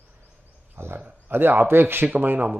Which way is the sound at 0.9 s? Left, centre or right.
Right.